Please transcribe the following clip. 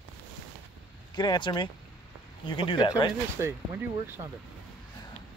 You can answer me. You can do that, right? Tell me this thing. When do you work Sunday?